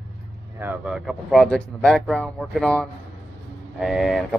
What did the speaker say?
We have a couple projects in the background working on, and a couple.